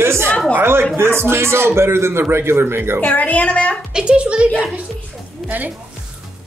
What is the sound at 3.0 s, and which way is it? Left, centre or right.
Speech, left.